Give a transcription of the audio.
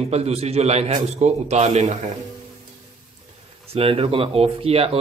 Simple दूसरी जो line है उसको उतार लेना है। सिलेंडर को मैं ऑफ किया।